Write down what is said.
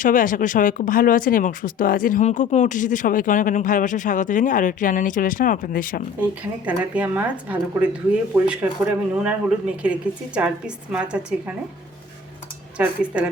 সবাই আশা করি সবাই খুব ভালো আছেন এবং সুস্থ আছেন। হোমকুক মৌটুসিতে সবাইকে অনেক অনেক ভালোবাসা স্বাগত জানিয়ে আরও একটি রান্না নিয়ে চলে আসলাম আপনাদের সামনে। এইখানে তেলাপিয়া মাছ ভালো করে ধুয়ে পরিষ্কার করে আমি নুন আর হলুদ মেখে রেখেছি। 4 পিস মাছ আছে এখানে, 4 পিস।